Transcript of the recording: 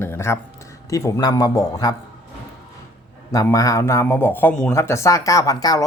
นอนะครับ ที่ผมนำมาบอกครับ นำมาบอกข้อมูลครับจะสร้าง 9,900